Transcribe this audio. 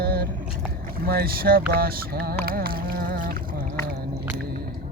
মাইশা বাসা পানি রে।